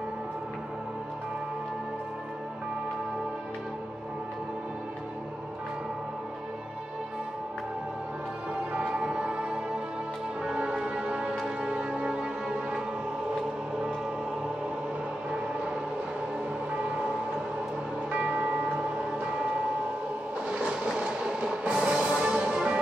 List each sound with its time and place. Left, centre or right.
8.7 s music: centre
18.1 s music: right
19.1 s a sound: centre
20.4 s music: right